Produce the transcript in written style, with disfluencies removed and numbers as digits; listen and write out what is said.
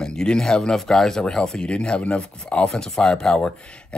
You didn't have enough guys that were healthy. You didn't have enough offensive firepower.